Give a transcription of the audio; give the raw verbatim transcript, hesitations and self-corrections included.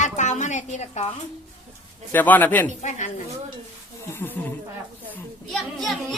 เปล่ามาในตีละสอง เสียบอลนะเพ่น ไปหันน่ะ เยี่ยมเยี่ยม.